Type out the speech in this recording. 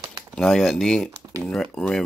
Now I got the